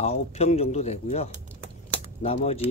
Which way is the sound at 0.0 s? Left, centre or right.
Left.